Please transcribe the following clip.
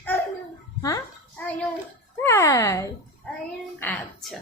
হ্যাঁ, তাই? আচ্ছা।